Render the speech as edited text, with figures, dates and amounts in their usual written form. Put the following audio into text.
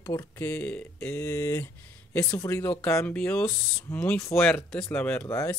Porque he sufrido cambios muy fuertes, la verdad.